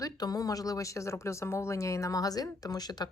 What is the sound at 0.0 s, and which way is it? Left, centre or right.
A woman's voice, left.